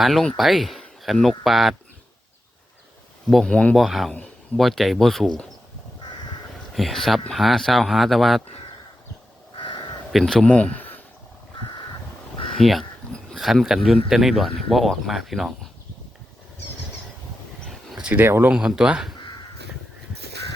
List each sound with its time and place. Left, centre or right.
0.0 s speech: centre
3.4 s speech: centre
3.8 s speech: centre
6.7 s speech: centre
10.2 s speech: centre
10.5 s speech: centre
12.5 s speech: centre
18.0 s speech: right
18.5 s speech: centre